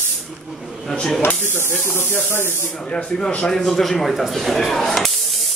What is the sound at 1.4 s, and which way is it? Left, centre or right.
Speech, left.